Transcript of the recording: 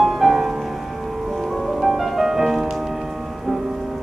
(no speech)